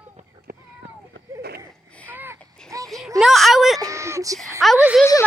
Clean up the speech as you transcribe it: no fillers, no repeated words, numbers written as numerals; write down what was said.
No, I was using.